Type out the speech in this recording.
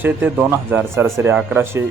ते 2000, सरासरी 1100.